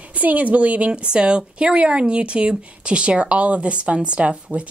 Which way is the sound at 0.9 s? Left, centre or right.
Right.